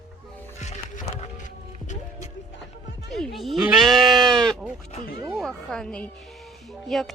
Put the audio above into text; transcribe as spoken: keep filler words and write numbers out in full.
Привіт. Ух ти, йоханий. Як.